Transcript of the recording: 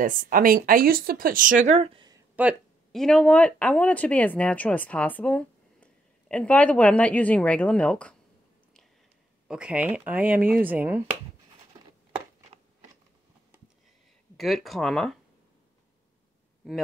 This. I mean, I used to put sugar, but you know what? I want it to be as natural as possible. And by the way, I'm not using regular milk. Okay, I am using Good Karma milk.